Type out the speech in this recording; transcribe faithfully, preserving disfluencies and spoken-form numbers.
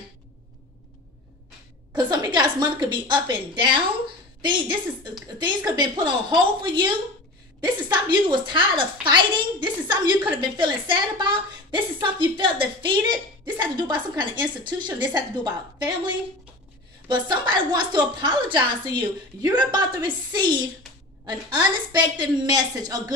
'Cause some of you guys' money could be up and down. Things, this is, things could have been put on hold for you. This is something you was tired of fighting. This is something you could have been feeling sad about. This is something you felt defeated. This had to do about some kind of institution. This had to do about family. But somebody wants to apologize to you. You're about to receive an unexpected message or good.